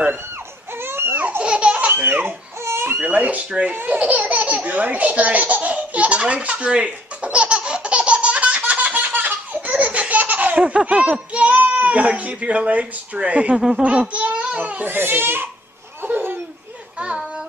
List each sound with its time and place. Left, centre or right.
0.8 s baby cry: right
1.4 s laughter: right
1.9 s speech: right
2.6 s crying: right
3.0 s speech: right
3.8 s baby laughter: right
10.6 s a child's voice: right
14.9 s a child's voice: right
16.0 s laughter: right